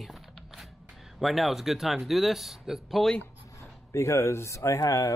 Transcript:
Right now is a good time to do this pulley, because I have